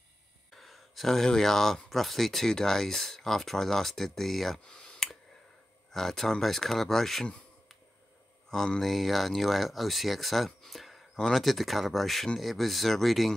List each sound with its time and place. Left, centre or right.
0.6 s speech: centre
4.6 s speech: left
5.9 s speech: centre
8.5 s speech: centre
8.8 s speech: centre